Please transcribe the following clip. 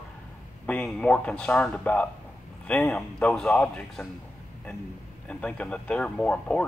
being more concerned about them, those objects, and thinking that they're more important.